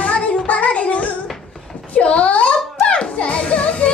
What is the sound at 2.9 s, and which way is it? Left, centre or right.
Music, left.